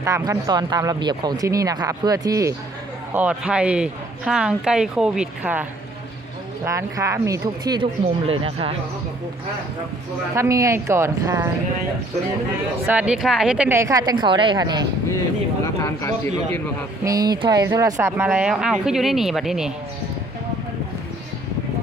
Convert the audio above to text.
ตามขั้นตอนตามระเบียบของที่นี่นะคะ เพื่อที่ปลอดภัยห่างไกลโควิดค่ะ ร้านค้ามีทุกที่ทุกมุมเลยนะคะทำยังไงก่อนค่ะ สวัสดีค่ะเฮ็ดจังใดค่ะจังเขาได้ค่ะนี่ นี่หลักฐานการฉีดวัคซีนบ่ครับ มีถอยโทรศัพท์มาแล้วอ้าวคืออยู่ในนี่บัดนี้นี่